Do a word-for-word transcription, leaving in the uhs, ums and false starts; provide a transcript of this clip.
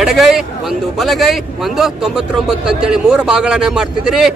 ಎಡಗೈ, ಒಂದು ಬಲಗೈ, ಒಂದು ತೊಂಬತ್ತೊಂಬತ್ತು ಅಂತೇಳಿ ಮೂರು ಭಾಗಗಳನ್ನ ಮಾಡ್ತಿದ್ರಿ.